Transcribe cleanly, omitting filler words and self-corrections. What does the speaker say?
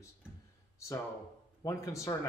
So one concern